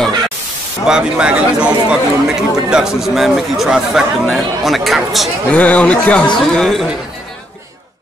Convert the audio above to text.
Bobby Maga, you know I'm fucking with Mickey Productions, man. Mickey Trifecta, man. On the couch. Yeah, on the couch, yeah.